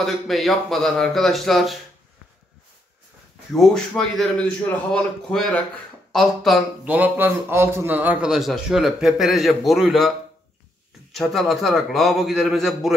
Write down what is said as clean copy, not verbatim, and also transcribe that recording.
Dökme yapmadan arkadaşlar yoğuşma giderimizi şöyle havalı koyarak alttan, dolapların altından arkadaşlar şöyle peperece boruyla çatal atarak lavabo giderimize buraya.